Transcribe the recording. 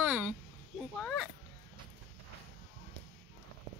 Quá.